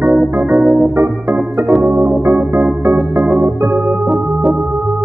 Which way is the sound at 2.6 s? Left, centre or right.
Centre.